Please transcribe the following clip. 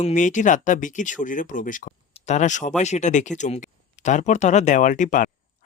মেয়েটির আত্মা বিকির শরীরে প্রবেশ করে। তারা সবাই সেটা দেখে চমকে। তারপর তারা দেওয়ালটি পার।